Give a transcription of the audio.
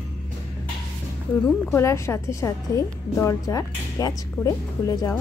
Room খোলার সাথে সাথে দরজা ক্যাচ করে খুলে যাওয়া।